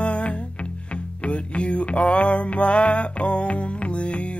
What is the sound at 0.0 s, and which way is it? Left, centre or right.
Music, left.